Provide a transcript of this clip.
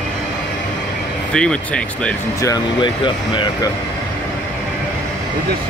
FEMA tanks, ladies and gentlemen, wake up, America. We're just